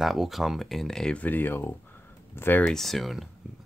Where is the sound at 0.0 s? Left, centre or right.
Centre.